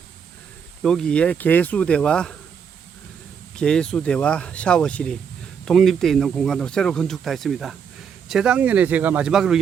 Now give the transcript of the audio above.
여기에 개수대와 샤워실이 독립되어 있는 공간으로 새로 건축 다 했습니다. 재작년에 제가 마지막으로.